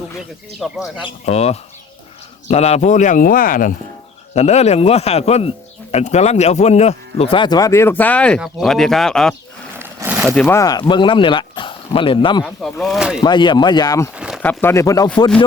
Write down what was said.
ลูกเล็กกับ4 สอบร้อยครับ โอ้ นั่นน่ะผู้เลี้ยงงัวนั่น นั่นเด้อเลี้ยงงัวคนกำลังจะเอาฝุ่นอยู่ลูกชายสวัสดีลูกชายสวัสดีครับเอา ปฏิว่าเบิ่งน้ำนี่ละมาเล่นน้ำ 3 สอบร้อย มาเยี่ยมมายามครับตอนนี้เพิ่นเอาฝุ่นอยู่